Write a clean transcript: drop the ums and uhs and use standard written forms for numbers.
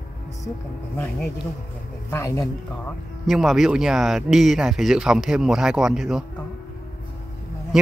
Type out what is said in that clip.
Xước là phải mài ngay chứ không phải vài lần có. Nhưng mà ví dụ như là đi này phải dự phòng thêm 1-2 con chứ đúng không? Có.